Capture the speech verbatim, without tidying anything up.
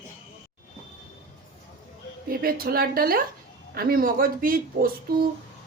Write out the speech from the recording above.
পেঁপের ছোলার ডালে আমি মগজ বীজ, পোস্ত।